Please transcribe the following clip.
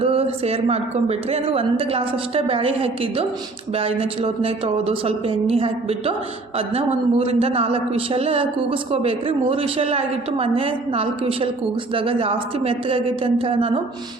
ಸೇರ್ ಮಾಡ್ಕೊಂಬಿಟ್ರಿ. ಅಂದ್ರೆ ಒಂದು ಗ್ಲಾಸ್ ಅಷ್ಟೇ ಬ್ಯಾಳೆ ಹಾಕಿದ್ದು. ಬ್ಯಾಳಿನ ಚಲೋತ್ನಾಗ ತೊಳೆದು ಸ್ವಲ್ಪ ಎಣ್ಣೆ ಹಾಕಿಬಿಟ್ಟು ಅದನ್ನ ಒಂದು 3ರಿಂದ 4 ವಿಷಲ್ ಕೂಗಿಸ್ಕೋಬೇಕ್ರಿ. 3 ವಿಷಲ್ ಆಗಿತ್ತು. ಮೊನ್ನೆ 4 ವಿಷಲ್ ಕೂಗಿಸ್ದಾಗ ಜಾಸ್ತಿ ಮೆತ್ತಗಾಗೈತೆ ಅಂತ ನಾನು.